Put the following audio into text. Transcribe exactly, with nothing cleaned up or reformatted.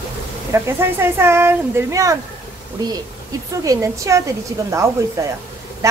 이렇게 살살살 흔들면 우리 입속에 있는 치아들이 지금 나오고 있어요.